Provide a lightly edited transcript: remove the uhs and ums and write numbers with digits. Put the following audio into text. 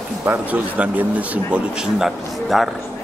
Bardzo znamienny, symboliczny napis. Dar.